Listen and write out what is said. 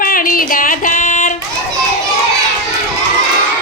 પાણી ધાર.